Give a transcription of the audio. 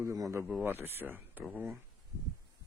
Будемо добиватися того,